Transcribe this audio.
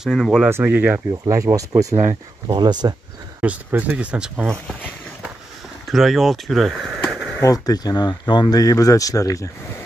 Endi bolasiga gap yo'q. Lak bosib qo'ysalar, xudo xohlasa ko'rsatib qo'ysak, esdan chiqib qolmabdi. Kuragi 6 kurak. 6 ekan, ha. Yonidagi bo'zatishlar ekan.